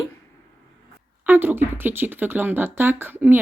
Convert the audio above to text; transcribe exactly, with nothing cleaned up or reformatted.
A drugi bukiecik wygląda tak.